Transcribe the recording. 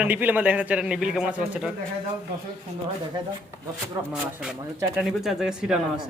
Nipple আমার দেখা যাচ্ছে, নিপিল কেমন আছে বাচ্চাটা? দেখাই দাও দর্শক, সুন্দর হয় দেখাই দাও দর্শকরা। মাশাআল্লাহ মাশাআল্লাহ, চারটা নিপিল চার জায়গায় ছিটানো আছে।